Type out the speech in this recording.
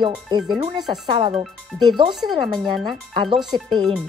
Es de lunes a sábado, de 12 de la mañana a 12 p.m.